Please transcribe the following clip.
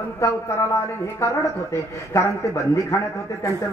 अवताराला आले. हे का रडत होते? कारण ते बंदीखान्यात होते. त्यांच्या.